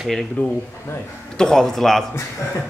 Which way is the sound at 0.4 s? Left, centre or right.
Left.